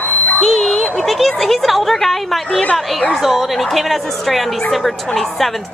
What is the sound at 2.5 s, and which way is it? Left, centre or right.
Speech, left.